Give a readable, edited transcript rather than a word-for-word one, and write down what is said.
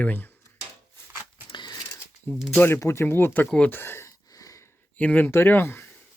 Далі потім лот такого от інвентаря.